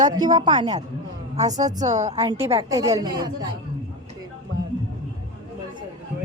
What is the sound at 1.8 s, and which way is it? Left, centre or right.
A woman's voice, right.